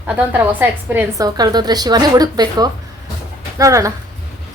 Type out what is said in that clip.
ಅದೊಂಥರ ಹೊಸ ಎಕ್ಸ್ಪೀರಿಯೆನ್ಸು. ಕಳೆದೋದ್ರೆ ಶಿವನೇ ಹುಡುಕ್ಬೇಕು. ನೋಡೋಣ.